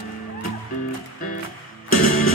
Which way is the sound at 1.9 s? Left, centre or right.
Left.